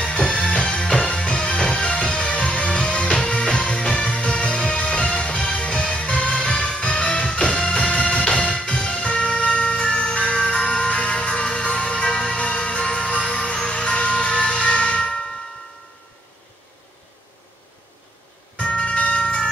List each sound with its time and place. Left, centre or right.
0.1 s music: left
12.4 s music: left
13.3 s vehicle: left
18.6 s music: left